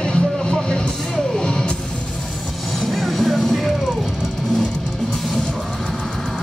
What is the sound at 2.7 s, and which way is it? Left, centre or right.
Music, centre.